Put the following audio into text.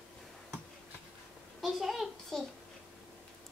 Ei se yksi.